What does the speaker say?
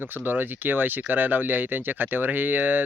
नुकसान भरपाईची KYC करायला लावली आहे. त्यांच्या खात्यावर हे.